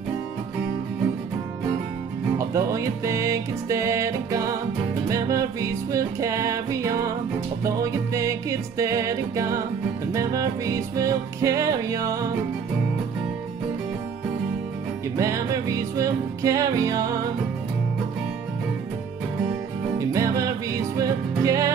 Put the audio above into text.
Although you think it's dead and gone, the memories will carry on. Although you think it's dead and gone, the memories will carry on. Your memories will carry on. Your memories will carry.